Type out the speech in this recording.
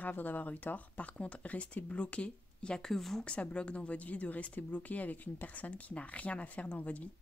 Grave d'avoir eu tort. Par contre, rester bloqué, il n'y a que vous que ça bloque dans votre vie de rester bloqué avec une personne qui n'a rien à faire dans votre vie.